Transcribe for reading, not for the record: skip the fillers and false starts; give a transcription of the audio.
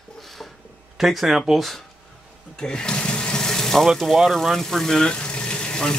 Take samples. Okay. I'll let the water run for a minute.